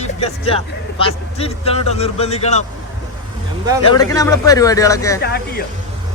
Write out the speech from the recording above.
ഗസ്റ്റാ first ഇരുത്തണം കേട്ടോ, നിർബന്ധിക്കണം. എവിടേക്ക് നമ്മളെ പരിപാടികളൊക്കെ?